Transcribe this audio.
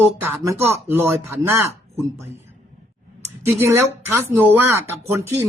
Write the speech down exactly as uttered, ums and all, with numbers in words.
อกาสมันก็ลอยผ่านหน้าคุณไป จริงๆแล้วคาสโนวากับคนที่